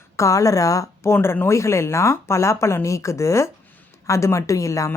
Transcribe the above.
Cholera போன்ற நோய்களெல்லாம் பலாப்பழம் நீக்குது. அது மட்டும் இல்லாமல்.